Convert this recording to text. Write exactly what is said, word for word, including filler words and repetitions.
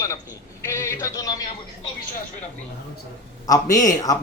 আপনি এ- এটার জন্য আমি অফিসে আসবেন আপনি। আপনি।